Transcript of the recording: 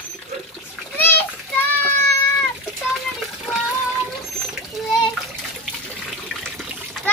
Please stop! It's already full. Please.